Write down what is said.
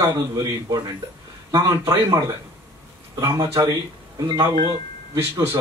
ಅನ್ನೋದು very important. ನಾನು try ಮಾಡಿದೆ ರಾಮಾಚಾರಿ ಅಂದ್ರೆ ನಾವು ವಿಷ್ಣು ಸರ್.